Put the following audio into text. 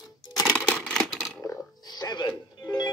7.